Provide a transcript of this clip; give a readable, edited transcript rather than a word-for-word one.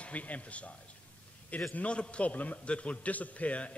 Be emphasized. It is not a problem that will disappear.